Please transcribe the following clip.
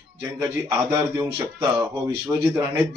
जेंका जी आदार दिवंक शकता हो विश्वजीत राणेच.